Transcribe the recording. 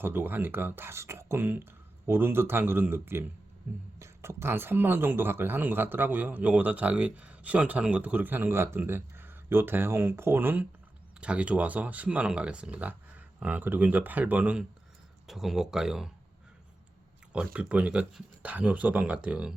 거두고 하니까 다시 조금 오른 듯한 그런 느낌. 촉다 한 3만원 정도 가까이 하는 것 같더라고요. 요거보다 자기 시원찮은 것도 그렇게 하는 것 같던데, 요 대홍포는 자기 좋아서 10만원 가겠습니다. 그리고 이제 8번은 저거 못 가요. 얼핏 보니까 단엽서방 같아요.